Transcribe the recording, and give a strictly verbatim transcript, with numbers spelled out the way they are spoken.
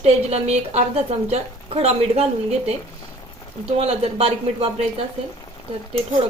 स्टेजला मी एक अर्धा चमचा खडा मीठ घालून घेते. तुम्हाला जर बारीक मीठ वापरायचं असेल तर ते थोडं.